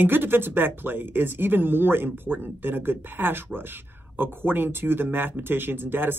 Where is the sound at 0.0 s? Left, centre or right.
Right.